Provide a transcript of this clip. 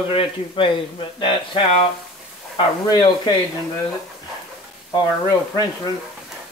Etouffees, but that's how a real Cajun does it, or a real Frenchman.